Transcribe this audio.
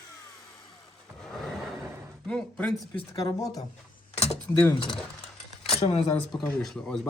Ну, в принципі, ось така робота. Дивимося. Що в мене зараз поки вийшло? Ось.